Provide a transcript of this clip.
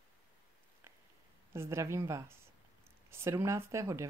Zdravím vás. 17.